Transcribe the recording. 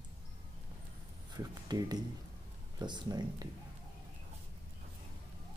50d plus 90।